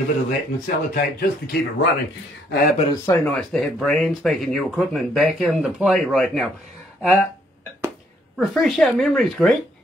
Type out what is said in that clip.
A bit of that and sellotape just to keep it running. But it's so nice to have brand spanking new equipment back in the play right now. Refresh our memories, Greg.